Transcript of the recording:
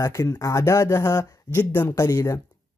لكن أعدادها جدا قليلة.